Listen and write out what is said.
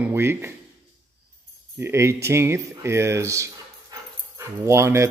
Week, the 18th is 1 at